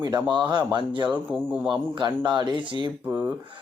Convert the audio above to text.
இடமாக மஞ்சள், குங்குமம், கண்ணாடி, சீப்பு.